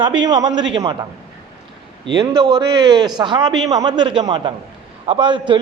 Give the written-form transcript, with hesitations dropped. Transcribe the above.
நபியும் அமர்ந்திருக்க மாட்டாங்க, எந்த ஒரு சஹாபியும் அமர்ந்திருக்க மாட்டாங்க. அப்போ அது.